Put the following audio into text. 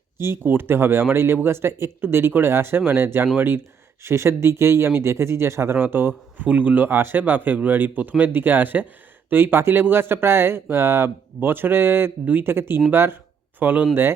কি করতে হবে। আমার এই লেবু গাছটা একটু দেরি করে আসে, মানে জানুয়ারির শেষের দিকেই আমি দেখেছি যে সাধারণত ফুলগুলো আসে বা ফেব্রুয়ারির প্রথমের দিকে আসে। তো এই পাতিলেবু গাছটা প্রায় বছরে 2 থেকে 3 বার ফলন দেয়।